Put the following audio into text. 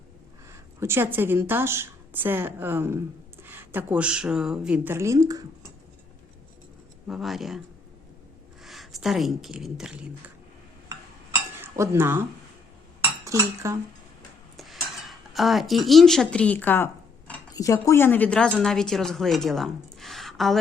Хоча це вінтаж, це також Вінтерлінг, Баварія. Старенький Вінтерлінг. Одна трійка. І інша трійка, яку я не відразу навіть і розгледіла. Але